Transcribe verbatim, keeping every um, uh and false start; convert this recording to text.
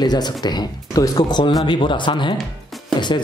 ले जा सकते हैं। तो इसको खोलना भी बहुत आसान है, ऐसे।